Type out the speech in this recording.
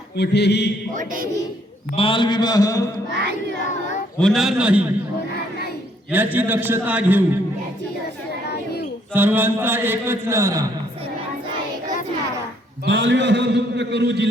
कोठेही बालविवाह होणार नाही याची दक्षता घेऊ. सर्वांचा एकच नारा, बालविवाह मुक्त करू.